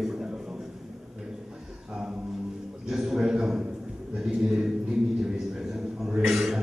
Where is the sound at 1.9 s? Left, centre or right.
Centre.